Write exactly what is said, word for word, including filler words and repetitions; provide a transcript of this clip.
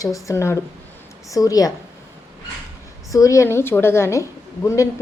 చూస్తున్నాడు సూర్య. సూర్యని చూడగానే గుండె.